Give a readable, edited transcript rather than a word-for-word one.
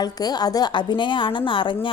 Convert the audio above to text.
ആൾക്ക് അത് അഭിനയമാണെന്ന് അറിഞ്ഞാൽ.